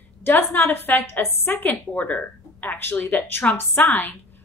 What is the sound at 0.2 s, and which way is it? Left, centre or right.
A woman's voice, left.